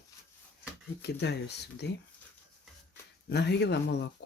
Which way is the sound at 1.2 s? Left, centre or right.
Left.